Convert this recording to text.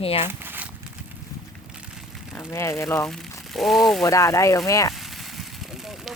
เฮียง แม่จะลอง โอ้ บ่ได้ได้หรอกแม่ ล